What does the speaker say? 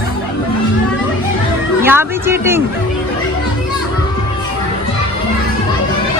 यहाँ भी चीटिंग।